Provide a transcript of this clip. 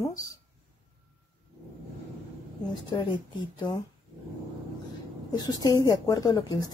Nuestro aretito. Es ustedes de acuerdo a lo que ustedes.